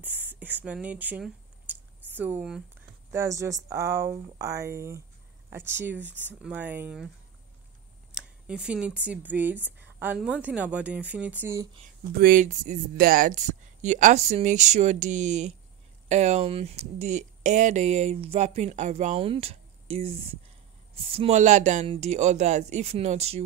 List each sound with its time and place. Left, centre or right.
0.0 s a sound: centre
3.1 s speech: centre
6.0 s speech: centre
6.4 s speech: centre
8.1 s a sound: centre
8.5 s a woman's voice: centre
12.2 s speech: right